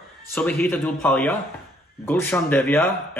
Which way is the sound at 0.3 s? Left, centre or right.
Centre.